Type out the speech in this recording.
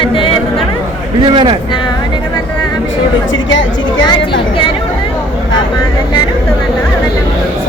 മറ്റേ എന്താണ്? വിജയ് മേനോൻ. അവനൊക്കെ നല്ലതാണ്. ചിരിക്കാനും ഉണ്ട്, എല്ലാരും ഉണ്ട്, നല്ലതാണ് എല്ലാം.